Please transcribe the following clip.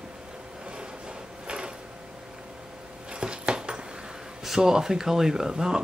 So I think I'll leave it at that.